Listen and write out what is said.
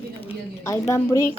Ay, ben burayı